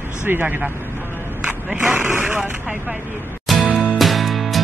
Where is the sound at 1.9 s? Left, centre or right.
Right.